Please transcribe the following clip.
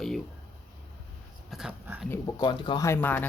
อยู่ นะครับอันนี้อุปกรณ์ที่เขาให้มานะ